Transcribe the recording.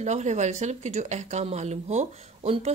अलैहि वसल्लम के जो अहकाम मालूम हो उन पर।